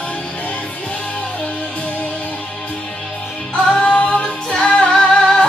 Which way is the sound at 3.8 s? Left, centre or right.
Left.